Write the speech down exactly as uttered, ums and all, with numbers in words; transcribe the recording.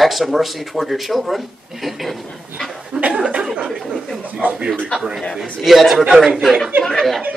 Acts of mercy toward your children. Seems to be a recurring theme. Yeah, it's a recurring thing. Yeah.